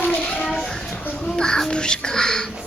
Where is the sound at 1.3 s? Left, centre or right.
Centre.